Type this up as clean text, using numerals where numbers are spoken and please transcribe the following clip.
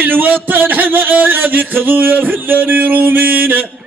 Lwaṭan ḥma ad iqḍu ya fell-an irumin.